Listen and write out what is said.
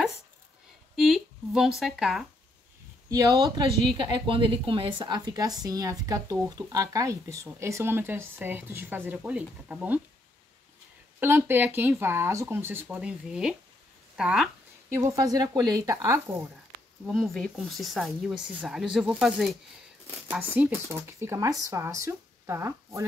E vão secar. E a outra dica é quando ele começa a ficar assim, a ficar torto, a cair, pessoal. Esse é o momento certo de fazer a colheita, tá bom? Plantei aqui em vaso, como vocês podem ver, tá? E vou fazer a colheita agora. Vamos ver como se saiu esses alhos. Eu vou fazer assim, pessoal, que fica mais fácil, tá? Olha.